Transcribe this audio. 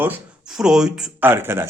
Freud arkadaş.